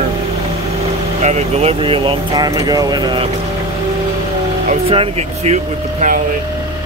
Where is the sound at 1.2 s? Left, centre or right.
Right.